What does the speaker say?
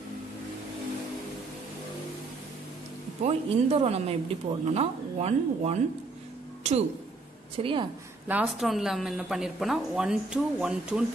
இப்போ இந்த ரோ நம்ம எப்படி போடணும்னா 1 1 2. சரியா? லாஸ்ட் ரவுண்டில் நம்ம என்ன பண்ணியிருப்போம்னா 1 2 1 2ன்னு.